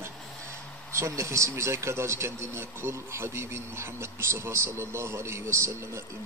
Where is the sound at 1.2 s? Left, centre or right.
Right.